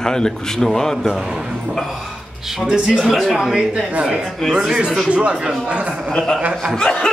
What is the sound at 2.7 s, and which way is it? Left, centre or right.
Speech, centre.